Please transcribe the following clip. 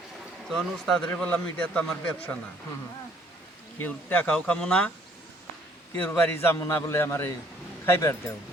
তখন উস্তাদরে বললাম, এটা তো আমার ব্যবসা না, কেউ টাকাও খামো না, কেউ বাড়ি যাবো না বলে আমার এই খাইবার দেও।